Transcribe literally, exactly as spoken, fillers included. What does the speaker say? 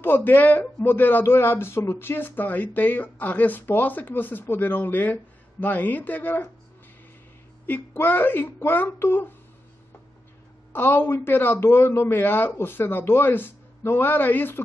Poder moderador absolutista? Aí tem a resposta que vocês poderão ler na íntegra. E enquanto ao imperador nomear os senadores, não era isto.